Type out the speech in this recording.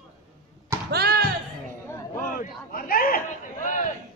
बस।